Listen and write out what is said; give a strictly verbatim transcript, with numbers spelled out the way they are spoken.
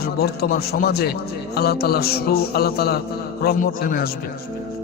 বর্তমান সমাজে আল্লাহ তাআলার সু আল্লাহ তাআলার রহমত নেমে আসবে।